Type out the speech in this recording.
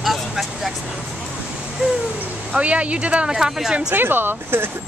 Awesome Michael Jackson move. Oh yeah, you did that on the conference room table.